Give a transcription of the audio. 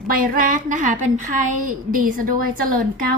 ใบแรกนะคะเป็นไพ่ดีซะด้วยเจริญก้าว